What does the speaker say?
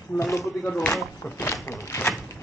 Nalupot ika doon.